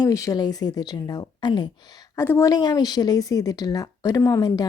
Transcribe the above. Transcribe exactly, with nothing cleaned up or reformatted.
Visualise ചെയ്തിട്ടുണ്ടാവും, അല്ലേ? അതുപോലെ ഞാൻ വിഷ്വലൈസ് ചെയ്തിട്ടുള്ള ഒരു മൊമെൻറ്റാണ്.